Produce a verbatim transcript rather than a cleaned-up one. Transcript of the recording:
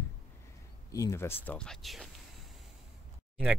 inwestować. Odcinek.